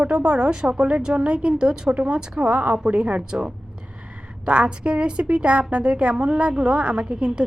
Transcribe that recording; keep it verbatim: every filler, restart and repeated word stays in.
ছোট বড় সকলের জন্যই কিন্তু ছোট মাছ খাওয়া অপরিহার্য। তো আজকের রেসিপিটা আপনাদের কেমন লাগলো আমাকে কিন্তু।